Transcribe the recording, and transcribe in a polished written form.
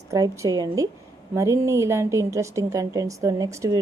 Subscribe చేయండి. మరిన్ని ఇలాంటి ఇంట్రెస్టింగ్ కంటెంట్స్తో నెక్స్ట్.